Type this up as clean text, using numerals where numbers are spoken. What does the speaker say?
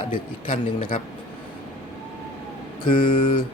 ดึกอีกท่านหนึ่งนะครับ คือ